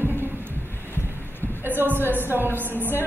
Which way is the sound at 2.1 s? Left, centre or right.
Right.